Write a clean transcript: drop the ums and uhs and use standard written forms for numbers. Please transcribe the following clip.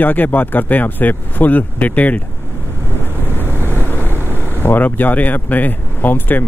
जाके बात करते हैं आपसे फुल डिटेल्ड। और अब जा रहे हैं अपने होम स्टे।